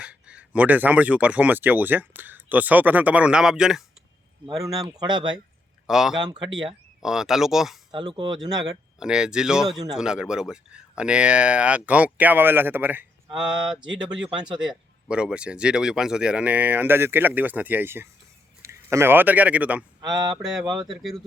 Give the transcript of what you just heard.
મોઢે સાંભળીશું પરફોર્મન્સ કેવું છે. તો સૌ પ્રથમ તમારું નામ આપજો ને. મારું નામ ખોડાભાઈ, ગામ ખડિયા. તાલુકો? તાલુકો જુનાગઢ. અને જિલ્લો? જિલ્લો જુનાગઢ. જુનાગઢ, બરોબર. અને આ ઘઉં ક્યાં વાવેલા છે તમારે? આ GW 513. બરોબર છે, GW 513. અને અંદાજિત કેટલાક દિવસના થયા છે? તમે વાવેતર ક્યારે કર્યું તમે? આ આપણે વાવેતર કર્યું.